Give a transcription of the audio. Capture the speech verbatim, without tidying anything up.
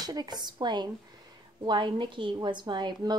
Should explain why Nikki was my most